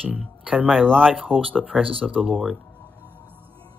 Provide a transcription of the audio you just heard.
Can my life host the presence of the Lord?